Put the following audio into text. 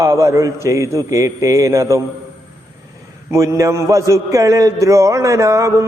വരുൾ ചെയ്തു കേട്ടേനതും. മുന്നം വസുക്കളിൽ ദ്രോണനാകുന്ന.